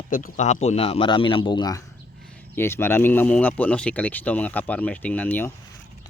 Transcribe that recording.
Upload ko kahapon na marami ng bunga. Yes, maraming mamunga po, no, si Calixto, mga ka-farmers, tingnan niyo.